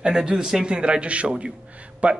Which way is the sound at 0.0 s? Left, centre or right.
Centre.